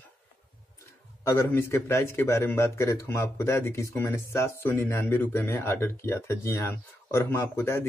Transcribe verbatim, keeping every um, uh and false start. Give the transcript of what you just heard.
अगर हम इसके प्राइस के बारे में बात करें तो हम आपको बता दें कि इसको मैंने सात सौ निन्यानवे रुपये में ऑर्डर किया था। जी हाँ, और हम आपको बता दें।